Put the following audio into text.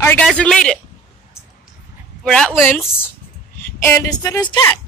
Alright guys, we made it. We're at Lynn's, and it's not as packed.